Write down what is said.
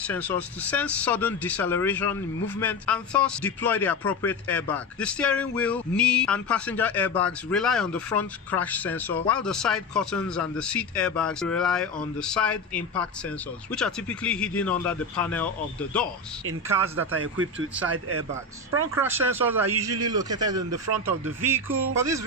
Sensors to sense sudden deceleration in movement and thus deploy the appropriate airbag. The steering wheel, knee, and passenger airbags rely on the front crash sensor, while the side curtains and the seat airbags rely on the side impact sensors, which are typically hidden under the panel of the doors in cars that are equipped with side airbags. Front crash sensors are usually located in the front of the vehicle. For this